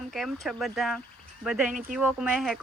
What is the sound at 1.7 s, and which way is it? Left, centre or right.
Speech, right.